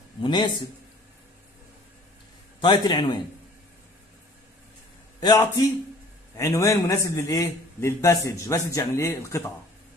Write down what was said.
مناسب. Title عنوان. أعطي عنوان مناسب للايه؟ لل passage. Passage يعني الايه؟ القطعة.